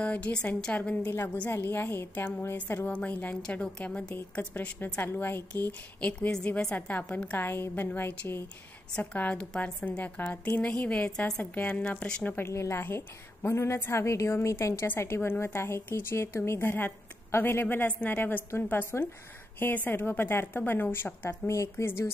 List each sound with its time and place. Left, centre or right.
0.0 s a woman's voice: centre
3.4 s a woman's voice: centre
4.4 s a woman's voice: left
11.5 s a woman's voice: left
12.3 s a woman's voice: left
21.3 s speech: left